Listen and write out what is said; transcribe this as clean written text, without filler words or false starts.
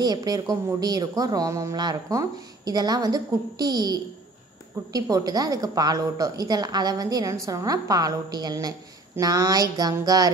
எப்படி இருக்கும்? முடி இருக்கும், ரோமம்லாம் இருக்கும். இதெல்லாம் வந்து குட்டி குட்டி போட்டு தான் அதுக்கு பால் ஊட்டும். இதெல்லாம் அதை வந்து என்னென்னு சொல்லுவாங்கன்னா பாலூட்டிகள்னு. நாய், கங்காரு.